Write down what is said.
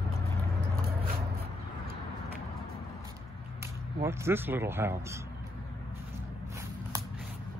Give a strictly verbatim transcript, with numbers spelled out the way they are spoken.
What's this little house?